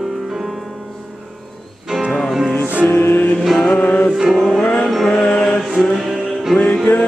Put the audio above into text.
Come ye sinners, poor and wretched, we.